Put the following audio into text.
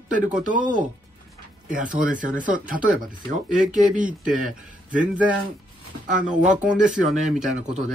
ってることを、いや、そうですよね。そう、例えばですよ。AKB って全然、オワコンですよね、みたいなことで。